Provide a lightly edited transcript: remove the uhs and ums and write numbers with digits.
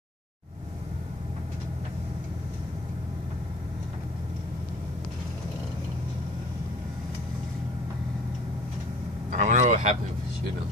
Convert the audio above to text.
I wonder what happened if we shoot him.